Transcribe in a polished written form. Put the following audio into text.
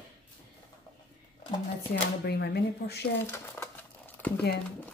And let's say I want to bring my mini pochette. Again,